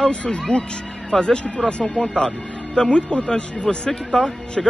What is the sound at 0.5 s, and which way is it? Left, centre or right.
Speech, left.